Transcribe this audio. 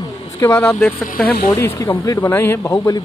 उसके बाद आप देख सकते हैं बॉडी इसकी कंप्लीट बनाई है, बाहुबली।